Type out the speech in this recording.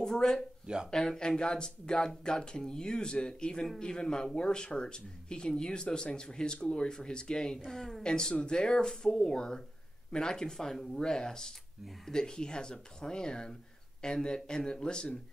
Over it. Yeah. And God can use it, even my worst hurts. He can use those things for His glory, for His gain. And so therefore, I mean, I can find rest that He has a plan, and that listen,